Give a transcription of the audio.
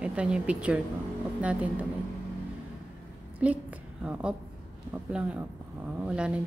Ito niyo yung picture ko. Off natin to, guys. Click. Oh, off. Off lang. Off. Oh, wala na yung